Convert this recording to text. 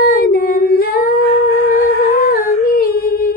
Panalangin.